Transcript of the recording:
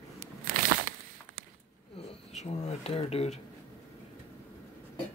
There's one right there, dude.